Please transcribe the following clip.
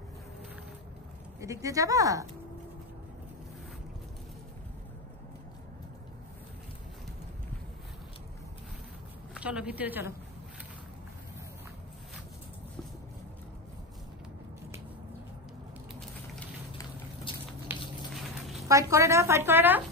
এদিক দিয়ে যাবা? চলো ভিতরে চলো। ফাইট করে না, ফাইট করে না।